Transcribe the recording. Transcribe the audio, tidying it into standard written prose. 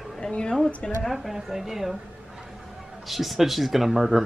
And you know what's gonna happen if they do. She said she's gonna murder